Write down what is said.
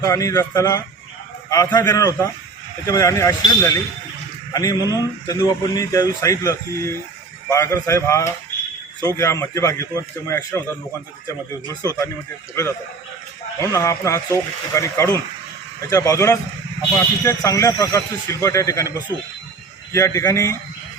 आणि रस्त्याला अडथळा देणार होता, त्याच्यामध्ये आणि ॲक्सिडेंट झाली. आणि म्हणून चंदूबापूंनी त्यावेळी सांगितलं की बाळकर साहेब, हा चौक ह्या मध्यभागी येतो आणि त्याच्यामुळे ॲक्सिडेंट होतात, लोकांचं त्याच्यामध्ये उद्ध्वस्त होतं आणि मग ते ठोकलं जातं. म्हणून आपण हा चौक एक ठिकाणी काढून त्याच्या बाजूलाच आपण अतिशय चांगल्या प्रकारचं शिल्प त्या ठिकाणी बसू की या ठिकाणी.